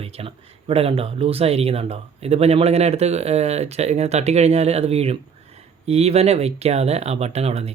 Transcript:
വയ്ക്കണം. ഇവിടെ കണ്ടോ ലൂസായിരിക്കുന്നുണ്ടോ? ഇതിപ്പോൾ നമ്മളിങ്ങനെ എടുത്ത് ഇങ്ങനെ തട്ടിക്കഴിഞ്ഞാൽ അത് വീഴും. ഈവനെ വയ്ക്കാതെ ആ ബട്ടൺ അവിടെ നിൽക്കും.